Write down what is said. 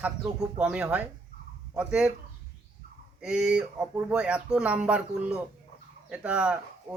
ছাত্র খুব কমই হয়। অতএব এই অপূর্ব এত নাম্বার করলো, এটা।